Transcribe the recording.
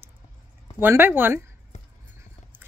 1 by 1.